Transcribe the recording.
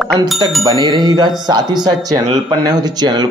अंत तक बने रहिएगा। साथ ही साथ चैनल पर नए हो तो चैनल।